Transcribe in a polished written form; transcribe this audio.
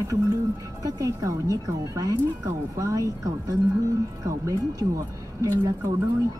Trung Lương, các cây cầu như cầu Ván, cầu Voi, cầu Tân Hương, cầu Bến Chùa đều là cầu đôi.